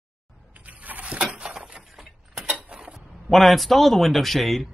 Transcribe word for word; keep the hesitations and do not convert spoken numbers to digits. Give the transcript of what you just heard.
When I install the window shade,